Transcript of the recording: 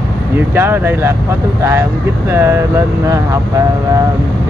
Nhiều cháu ở đây là có tú tài, ông giúp lên học.